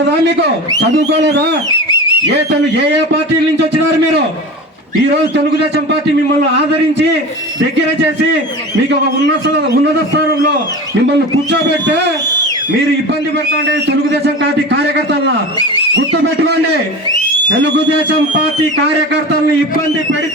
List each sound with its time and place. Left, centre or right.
1.0 s a man's voice: right
9.2 s a man's voice: right
15.5 s speech: centre